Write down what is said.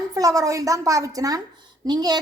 Sunflower oil தான் பாவிச்சு நான். நீங்கள்.